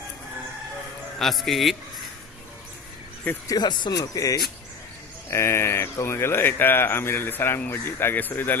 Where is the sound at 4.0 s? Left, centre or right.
Left.